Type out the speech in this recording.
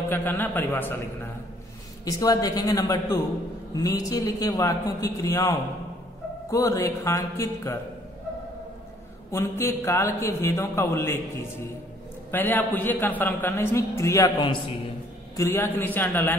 क्या करना है, परिभाषा लिखना है। इसके बाद देखेंगे नंबर 2, नीचे लिखे वाक्यों की क्रियाओं को रेखांकित कर उनके काल के भेदों का उल्लेख कीजिए। पहले आपको ये कंफर्म करना है इसमें क्रिया कौन सी है, क्रिया के नीचे अंडरलाइन।